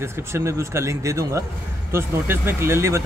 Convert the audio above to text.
Description में भी उसका लिंक दे दूंगा। तो उस नोटिस में क्लियरली।